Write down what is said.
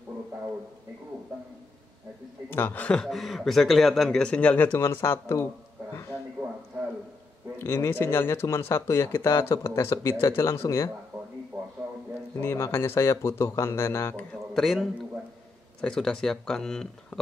Nah, bisa kelihatan guys, sinyalnya cuma satu. Ini sinyalnya cuma satu ya. Kita coba tes speed saja langsung ya. Ini makanya saya butuhkan antena Catherine. Saya sudah siapkan.